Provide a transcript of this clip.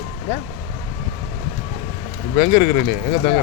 இப்போ எங்கே இருக்கிற நீ? எங்கே தங்குற?